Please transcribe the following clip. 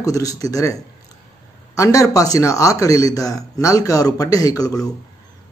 ಕುದುರಿಸುತ್ತಿದ್ದರೆ, under ಪಾಸಿನ ಆ ಕಡೆಯಲ್ಲಿದ್ದ ನಾಲ್ಕಾರು ಪಡ್ಡೆ ಹೈಕಳುಗಳು.